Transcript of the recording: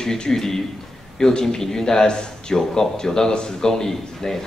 区距离六轻平均大概9到10公里之内。